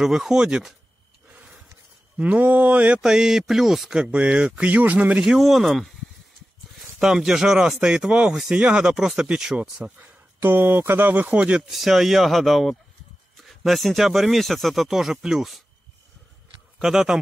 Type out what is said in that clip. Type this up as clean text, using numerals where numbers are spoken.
Выходит. Но это и плюс как бы к южным регионам. Там, где жара стоит в августе, ягода просто печется. То когда выходит вся ягода вот на сентябрь месяц, это тоже плюс. Когда там